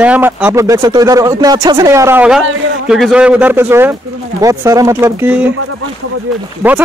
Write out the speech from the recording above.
आप लोग देख सकते हो इधर उतने अच्छा से नहीं आ रहा होगा क्योंकि जो है उधर पे जो है बहुत सारा मतलब कि बहुत।